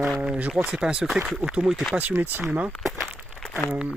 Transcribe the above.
Je crois que c'est pas un secret que Otomo était passionné de cinéma.